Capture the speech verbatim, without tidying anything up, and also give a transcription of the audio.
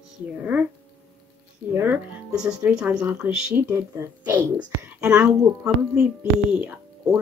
Here, here. This is three times now because she did the things, and I will probably be.